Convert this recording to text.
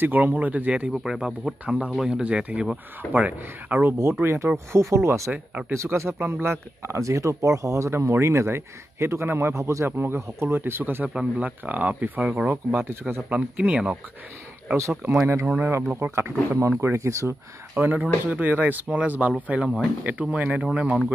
গৰম হ'লেও সিহঁতে জীয়াই থাকিব পাৰে বা বহুত ঠাণ্ডা হ'লেও সিহঁতে জীয়াই থাকিব পাৰে। আৰু বহুতো ইহঁতৰ সুফলো আছে। আৰু টিচু কালচাৰ প্লাণ্টবিলাক যিহেতু বৰ সহজতে মৰি নাযায়, সেইটো কাৰণে মই ভাবোঁ যে আপোনালোকে সকলোৱে টিচু কালচাৰ প্লাণ্টবিলাক প্ৰিফাৰ কৰক বা tissue culture plant কিনি আনক। আৰু চাওক, মই এনেধৰণে আপোনালোকৰ কাঠৰ টুকুৰাত মাউণ্ট কৰি ৰাখিছোঁ। আৰু এনেধৰণৰ চাওক, এইটো এটা স্মলেষ্ট বাল্বফাইলাম হয়, এইটো মই এনেধৰণে মাউণ্ট কৰি।